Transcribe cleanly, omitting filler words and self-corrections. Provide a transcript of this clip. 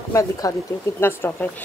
मैं दिखा देती हूँ कितना स्टॉक है।